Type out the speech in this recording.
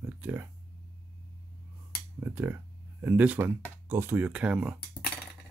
Right there. Right there. And this one goes to your camera.